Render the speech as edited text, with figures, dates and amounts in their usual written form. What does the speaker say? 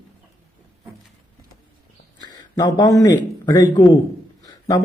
နောက်ပေါင်း 2 ဘရိတ် 9 နောက်